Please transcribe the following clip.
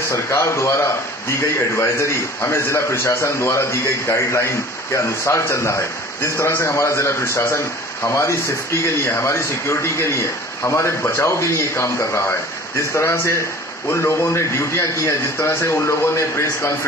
सरकार द्वारा दी गई एडवाइजरी, हमें जिला प्रशासन द्वारा दी गई गाइडलाइन के अनुसार चलना है। जिस तरह से हमारा जिला प्रशासन हमारी सेफ्टी के लिए, हमारी सिक्योरिटी के लिए, हमारे बचाव के लिए काम कर रहा है, जिस तरह से उन लोगों ने ड्यूटियां की हैं, जिस तरह से उन लोगों ने प्रेस कॉन्फ्रेंस।